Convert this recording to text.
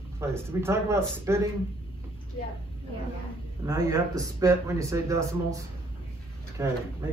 Place. Did we talk about spitting? Yeah. Yeah. And now you have to spit when you say decimals? Okay.